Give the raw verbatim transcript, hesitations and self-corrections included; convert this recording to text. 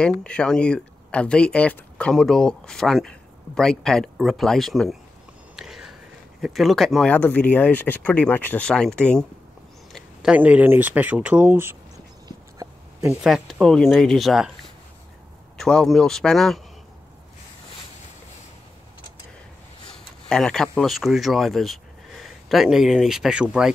Showing you a V F Commodore front brake pad replacement. If you look at my other videos, it's pretty much the same thing. Don't need any special tools. In fact, all you need is a twelve mil spanner and a couple of screwdrivers. Don't need any special brake.